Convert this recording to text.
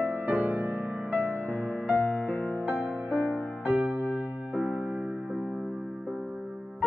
(no speech)